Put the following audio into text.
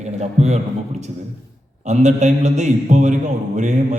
எனக்கு அப்போவே அவர் ரொம்ப பிடிச்சது. அந்த டைம்லேருந்து இப்போ வரைக்கும் அவர் ஒரே மாதிரி.